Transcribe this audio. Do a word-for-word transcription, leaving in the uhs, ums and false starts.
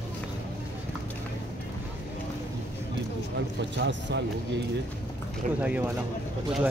ये दुकान पचास साल हो गई है। था ये वाला वो जो।